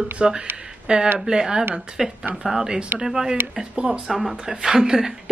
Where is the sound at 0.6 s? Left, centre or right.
Centre.